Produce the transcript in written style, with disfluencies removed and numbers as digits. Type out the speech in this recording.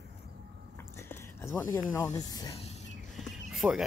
I was wanting to get in on this before it got